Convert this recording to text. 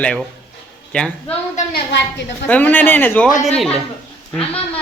લાવ્યો ક્યાં? જો હું તમને એક વાત કીધું. પણ મને નહીં ને જોવા દે નહીં લે. આમાં.